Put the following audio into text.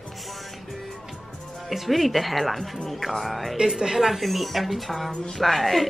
It's really the hairline for me, guys. It's the hairline for me every time. Like,